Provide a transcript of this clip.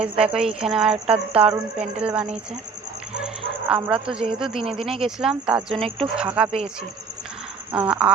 দেখো এইখানে আর একটা দারুণ প্যান্ডেল বানিয়েছে। আমরা তো যেহেতু দিনে দিনে গেছিলাম তার জন্য একটু ফাঁকা পেয়েছি।